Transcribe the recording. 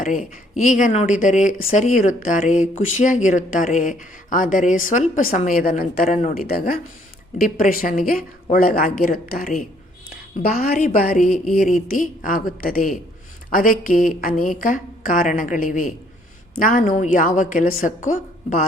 ಈಗ ನೋಡಿದರೆ ಸರಿ ಇರುತ್ತಾರೆ, ಖುಷಿಯಾಗಿರುತ್ತಾರೆ. ಆದರೆ ಸ್ವಲ್ಪ ಸಮಯದ ನಂತರ ನೋಡಿದಾಗ ಡಿಪ್ರೆಷನ್ಗೆ ಒಳಗಾಗಿರುತ್ತಾರೆ. ಬಾರಿ ಬಾರಿ ಈ ರೀತಿ ಆಗುತ್ತದೆ. ಅದಕ್ಕೆ ಅನೇಕ ಕಾರಣಗಳಿವೆ. ನಾನು ಯಾವ ಕೆಲಸಕ್ಕೂ.